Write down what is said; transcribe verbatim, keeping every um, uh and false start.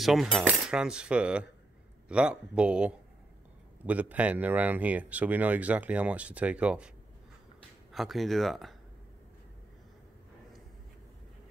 Somehow transfer that bore with a pen around here so we know exactly how much to take off. How can you do that?